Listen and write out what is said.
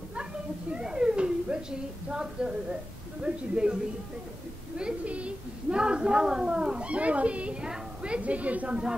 What she got? Richie, talk to Richie, baby. Richie. No, Helen. Richie. Richie. Make it some talk.